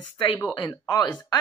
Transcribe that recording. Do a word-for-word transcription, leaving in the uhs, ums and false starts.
Stable in all its